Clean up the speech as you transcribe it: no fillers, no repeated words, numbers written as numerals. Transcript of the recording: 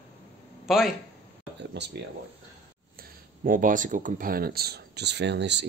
Bye. It must be alloy. More bicycle components. Just found this.